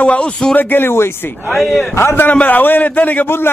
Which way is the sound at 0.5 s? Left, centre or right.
Left.